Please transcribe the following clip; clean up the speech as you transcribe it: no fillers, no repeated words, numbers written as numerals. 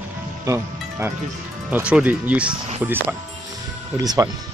No, no, throw the use for this part. For this part.